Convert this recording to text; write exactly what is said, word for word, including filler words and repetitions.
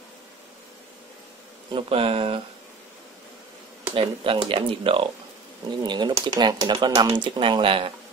Nút uh, đây nút tăng giảm nhiệt độ. Những cái nút chức năng thì nó có năm chức năng là.